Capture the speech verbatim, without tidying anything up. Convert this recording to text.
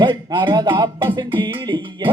நரதா பசுங்கீழியை.